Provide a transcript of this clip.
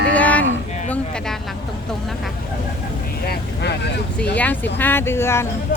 เดือนลงกระดานหลังตรงๆนะคะ 14 ย่าง 15 เดือน